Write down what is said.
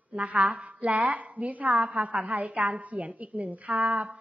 นะคะ และวิชาภาษาไทยการเขียนอีก1คาบ